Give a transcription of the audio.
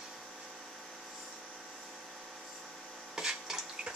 (no speech)